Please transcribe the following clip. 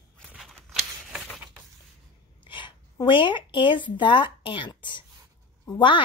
Where is the ant? Why?